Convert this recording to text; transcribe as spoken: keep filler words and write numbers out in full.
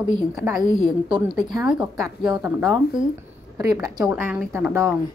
វារៀងក្តៅរៀងទន់បន្តិចហើយក៏កាត់យកតែម្ដងគឺរៀបដាក់ចូលអាងនេះតែម្ដង។